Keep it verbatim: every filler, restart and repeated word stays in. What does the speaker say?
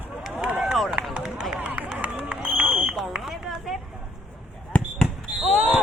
เข้าแล้วกัน เซฟเซฟ โอ้